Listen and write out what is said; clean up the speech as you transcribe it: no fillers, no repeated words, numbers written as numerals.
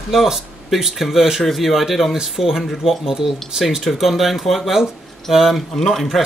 Last boost converter review I did on this 400 watt model seems to have gone down quite well. I'm not impressed.